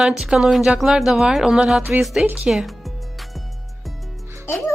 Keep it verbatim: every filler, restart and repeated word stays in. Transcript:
Çıkan oyuncaklar da var. Onlar Hot Wheels değil ki. Evet.